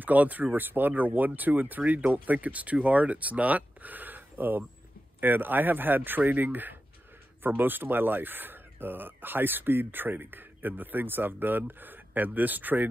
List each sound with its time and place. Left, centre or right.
0.0 s speech: right